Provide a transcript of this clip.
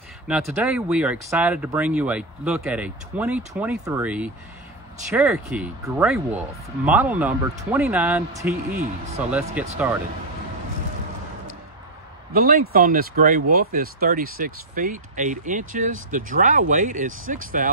Now today we are excited to bring you a look at a 2023 Cherokee Greywolf model number 29TE. So let's get started. The length on this Greywolf is 36 feet 8 inches. The dry weight is 6,000.